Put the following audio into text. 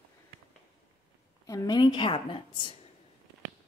And many cabinets.